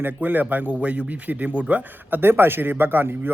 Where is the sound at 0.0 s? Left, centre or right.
Right.